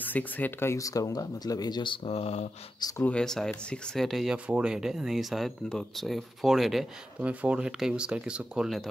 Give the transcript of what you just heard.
6 head का use करूँगा, मतलब ये जो स्क्रू है शायद 6 हेड है या 4 हेड है, नहीं शायद 4 हेड है, तो मैं 4 हेड का यूज़ करके इसको खोल लेता।